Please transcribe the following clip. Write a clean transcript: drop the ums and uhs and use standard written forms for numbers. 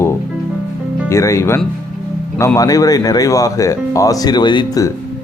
இறைவன் நம் அனைவரை நிறைவாக ஆசீர்வதித்து.